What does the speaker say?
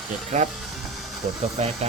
เสร็จครับ บดกาแฟกัน